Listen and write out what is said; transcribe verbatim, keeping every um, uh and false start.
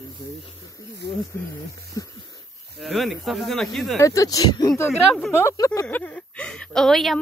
Dani, o que você tá fazendo aqui, Dani? Eu tô, te... tô gravando. Oi, amor.